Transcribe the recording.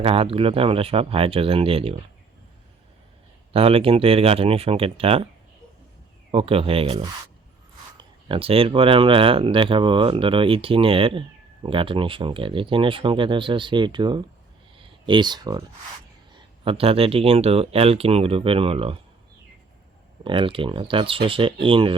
হাতগুলোতে আমরা সব হাইড্রোজেন দিয়ে দিব, তাহলে কিন্তু এর গাঠনিক সংকেতটা ওকে হয়ে গেল। আচ্ছা, এরপরে আমরা দেখাবো ধরো ইথিনের গাঠনিক সংকেত। ইথিনের সংকেত হচ্ছে C2H4, অর্থাৎ এটি কিন্তু অ্যালকিন গ্রুপের মৌল, অ্যালকিন অর্থাৎ শেষে ইন।